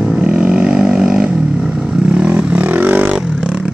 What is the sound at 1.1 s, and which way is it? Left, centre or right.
Vehicle, centre.